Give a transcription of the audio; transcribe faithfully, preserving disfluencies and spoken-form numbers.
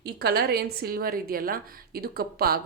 ಈ ಕಲರ್ ಏನು ಸಿಲ್ವರ್ ಇದೆಯಲ್ಲ, ಇದು ಕಪ್ಪಾಗ.